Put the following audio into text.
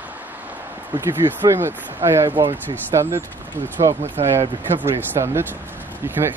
We give you a 3-month AA warranty standard with a 12-month AA recovery standard. You can